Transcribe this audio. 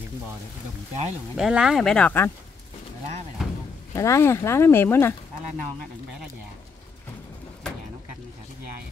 Bò được đùng trái luôn. Bẻ lá hay bẻ đọt anh? Bẻ lá, bẻ đọt luôn. Bẻ lá ha, lá nó mềm quá nè. Lá non á, đừng bẻ lá già. Lá già nấu canh sợ nó dai.